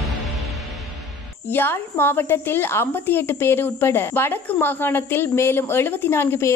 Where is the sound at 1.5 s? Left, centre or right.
Left.